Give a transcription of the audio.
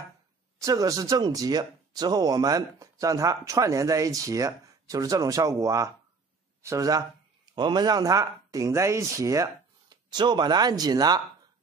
这个是正极，之后我们让它串联在一起，就是这种效果啊，是不是？我们让它顶在一起，之后把它按紧了。